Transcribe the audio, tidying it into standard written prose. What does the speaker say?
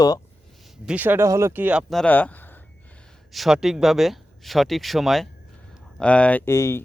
তো বিষয়টা হলো কি, আপনারা সঠিকভাবে সঠিক সময় এই